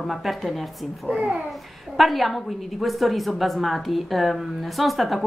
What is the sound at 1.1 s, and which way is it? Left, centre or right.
Speech, right.